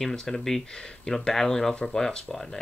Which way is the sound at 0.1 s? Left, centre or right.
Centre.